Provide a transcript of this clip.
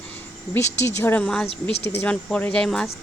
বৃষ্টির ঝড়ে মাছ, বৃষ্টিতে যেমন পড়ে যায় মাছ।